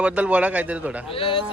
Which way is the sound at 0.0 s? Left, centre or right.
Centre.